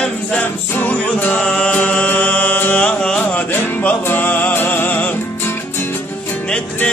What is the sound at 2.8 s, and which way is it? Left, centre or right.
Music, left.